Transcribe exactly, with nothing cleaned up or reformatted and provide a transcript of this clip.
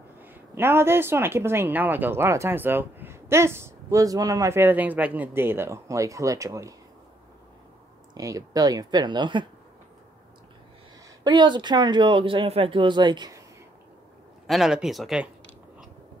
Now this one, I keep on saying now like a lot of times though. This was one of my favorite things back in the day though. Like, literally. And you could barely even fit him though. But he has a crown jewel, because in fact it was like another piece, okay?